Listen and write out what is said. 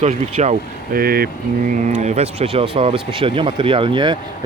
Ktoś by chciał wesprzeć Jarosława bezpośrednio, materialnie,